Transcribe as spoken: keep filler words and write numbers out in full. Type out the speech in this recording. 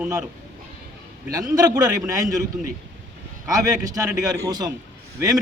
ఉన్నారు. వీళ్ళందరూ కూడా రేపు న్యాయం జరుగుతుంది. కావ్య కృష్ణారెడ్డి గారి కోసం వేమి.